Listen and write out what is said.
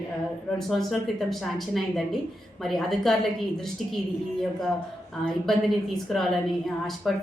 2 సంవత్సరాల క్రితం శాంక్షన్ అయిందండి. మరి అధికారులకి దృష్టికి ఈ యొక్క ఇబ్బందిని తీసుకురావాలని ఆశపడుతున్నాను.